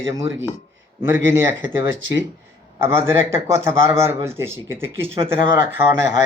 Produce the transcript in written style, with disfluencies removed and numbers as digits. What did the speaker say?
যে মুরগি মুরগি নিয়ে খেতে পারছি। আমাদের একটা কথা বারবার বলতেছি, কিন্তু কিসমতের আবার খাওয়া নাই হয়।